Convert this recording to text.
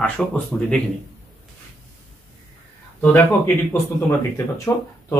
আসো প্রশ্নটি দেখে নিই। তো দেখো কেটি প্রশ্ন তোমরা দেখতে পাচ্ছ। তো